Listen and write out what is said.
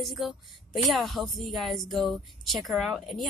Ago. But yeah, hopefully you guys go check her out, and yeah.